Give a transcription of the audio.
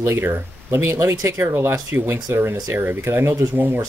Later. Let me take care of the last few Winx that are in this area, because I know there's one more